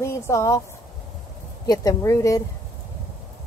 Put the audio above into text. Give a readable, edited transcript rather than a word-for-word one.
Leaves off, get them rooted.